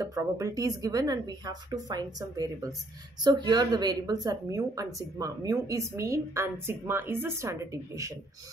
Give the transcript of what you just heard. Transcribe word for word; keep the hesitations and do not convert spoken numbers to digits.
The probability is given and we have to find some variables. So here the variables are mu and sigma. Mu is mean and sigma is the standard deviation.